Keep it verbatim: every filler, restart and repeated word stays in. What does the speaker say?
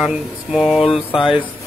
Small size.